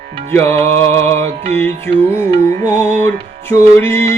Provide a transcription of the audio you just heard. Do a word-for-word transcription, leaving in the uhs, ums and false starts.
যা কিছু মোর ছড়ি।